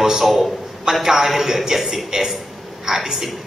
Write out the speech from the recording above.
โซมมันกลายเป็นเหลือ 70S หายไป 10